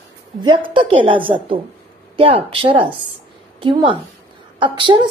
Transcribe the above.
व्यक्त केला जातो त्या अक्षरास किंवा अक्षर.